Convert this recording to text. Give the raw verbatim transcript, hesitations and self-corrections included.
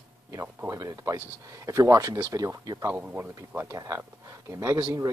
you know, prohibited devices. If you're watching this video, you're probably one of the people that can't have it. Okay, magazine.